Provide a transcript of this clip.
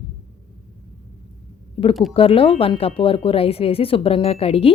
ఇప్పుడు కుక్కర్లో 1 కప్పు వరకు రైస్ వేసి శుభ్రంగా కడిగి.